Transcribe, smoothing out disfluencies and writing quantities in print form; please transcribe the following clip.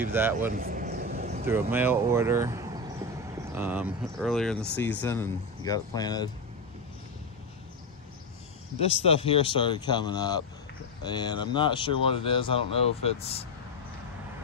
That one through a mail order earlier in the season and got it planted. This stuff here started coming up, and I'm not sure what it is. I don't know if it's